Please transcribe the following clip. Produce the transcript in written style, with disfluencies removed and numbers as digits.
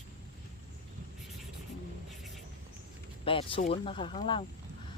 80นะคะ ข้างล่าง